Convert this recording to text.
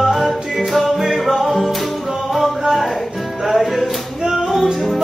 กที่ทำให้เราต้องร้องไห้แต่ยังเหงาที่